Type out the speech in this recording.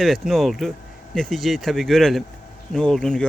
Evet, ne oldu? Neticeyi tabi görelim. Ne olduğunu.